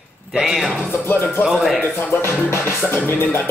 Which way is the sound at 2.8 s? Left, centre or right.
Left.